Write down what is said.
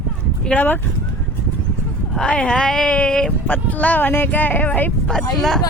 इकडं बघ. हाय हाय, पतला म्हणे काय भाई, पतला.